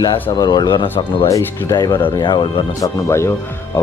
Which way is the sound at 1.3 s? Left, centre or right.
Left.